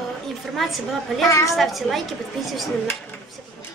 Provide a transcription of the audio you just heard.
Информация была полезна, ставьте лайки, подписывайтесь на наш канал. Всем пока.